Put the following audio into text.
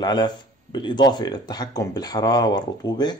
العلف، بالإضافة إلى التحكم بالحرارة والرطوبة.